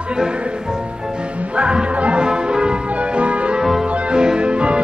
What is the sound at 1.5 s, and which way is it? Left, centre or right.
Music, right.